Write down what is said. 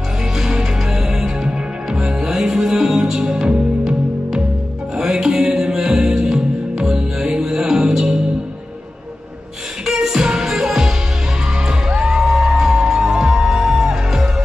I can't imagine my life without you. I can't imagine one night without you. If something